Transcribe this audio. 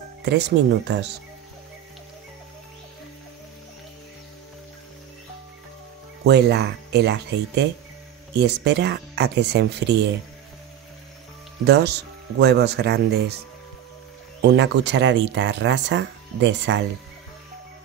3 minutos. Cuela el aceite y espera a que se enfríe. 2 huevos grandes, una cucharadita rasa de sal.